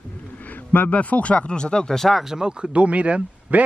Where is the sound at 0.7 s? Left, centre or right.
Left.